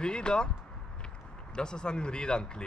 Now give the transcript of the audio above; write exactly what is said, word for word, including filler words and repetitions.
Räder, dass das an den Rädern klebt.